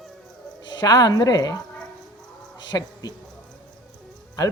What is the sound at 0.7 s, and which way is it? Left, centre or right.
Speech, left.